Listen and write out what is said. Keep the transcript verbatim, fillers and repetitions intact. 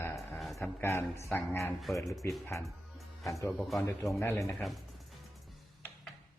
ทำการสั่งงานเปิดหรือปิดผ่านผ่านตัวอุปกรณ์โดยตรงได้เลยนะครับ